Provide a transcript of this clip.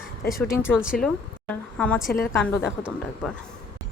তাই শুটিং চলছিল। আমার ছেলের কাণ্ড দেখো তোমরা একবার।